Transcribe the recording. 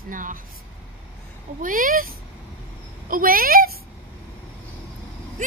Nath. A weth? A weth?